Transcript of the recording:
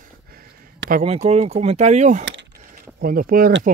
Para comentar un comentario cuando os puedo responder.